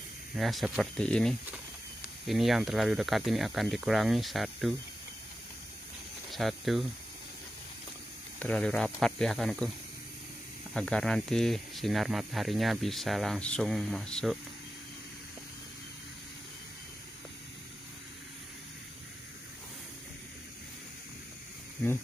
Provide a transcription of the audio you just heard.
Ya, seperti ini. Ini yang terlalu dekat ini akan dikurangi satu, satu, terlalu rapat ya kawanku, agar nanti sinar mataharinya bisa langsung masuk. Ini.